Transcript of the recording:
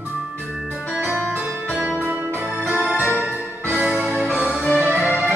(no speech)